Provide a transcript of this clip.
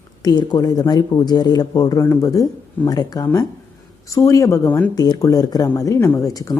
தேர்கோலம் இதை மாதிரி பூஜை அறையில் போடுறோன்னும் போது மறக்காமல் சூரிய பகவான் தேர்க்குள்ளே இருக்கிற மாதிரி நம்ம வச்சுக்கணும்.